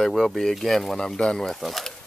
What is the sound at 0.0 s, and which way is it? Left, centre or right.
Speech, centre.